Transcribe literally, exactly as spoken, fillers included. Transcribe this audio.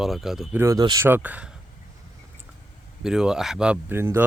বারাকাতুহু। প্রিয় দর্শক, প্রিয় আহবাব বৃন্দ।